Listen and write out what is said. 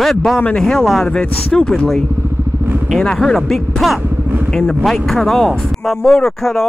Rev bombing the hell out of it stupidly, and I heard a big pop and the bike cut off. My motor cut off.